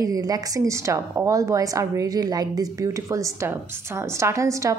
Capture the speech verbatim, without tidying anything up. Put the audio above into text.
Relaxing stuff. All boys are really like this beautiful stuff. Satin stuff.